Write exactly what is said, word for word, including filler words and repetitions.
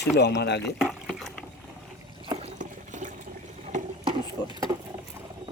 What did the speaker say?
ছিল আমার আগে। ইউজ করে।